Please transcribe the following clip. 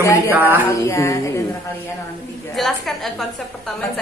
Di antara kalian, di antara kalian orang ketiga. Jelaskan konsep pertama yang